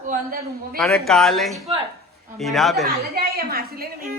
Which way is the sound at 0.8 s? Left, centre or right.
Centre.